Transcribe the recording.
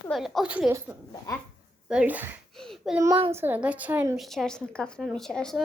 Böyle oturuyorsun böyle. Böyle manzarada çay mı içersin, kahve mi içersin?